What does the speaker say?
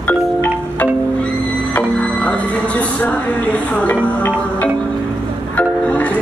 어디든지 so beautiful.